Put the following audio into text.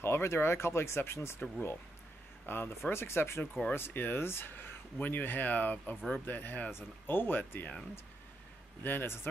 However, there are a couple of exceptions to the rule. The first exception, of course, is when you have a verb that has an O at the end, then as a